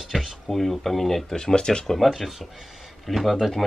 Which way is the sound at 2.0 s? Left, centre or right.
Centre.